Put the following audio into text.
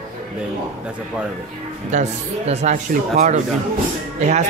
Then that's a part of it. You know That's actually part of it. It has.